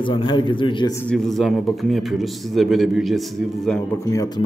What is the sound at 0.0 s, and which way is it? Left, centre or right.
Speech, left.